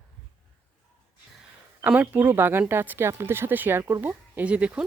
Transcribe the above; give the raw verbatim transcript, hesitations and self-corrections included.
আমার পুরো বাগানটা আজকে আপনাদের সাথে শেয়ার করব। এই যে দেখুন।